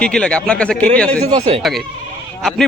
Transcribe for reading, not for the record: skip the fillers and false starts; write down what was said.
কি কি লাগে আপনার কাছে? কি কি আছে? লাইসেন্স আছে? লাগে আপনি।